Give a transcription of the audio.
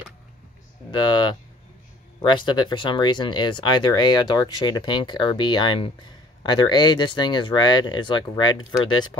The rest of it, for some reason, is either A, a dark shade of pink, or B, I'm either A, this thing is red, is like red for this part.